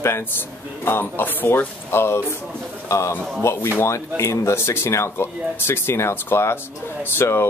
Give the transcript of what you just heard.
Dispense a fourth of what we want in the 16-ounce glass. So.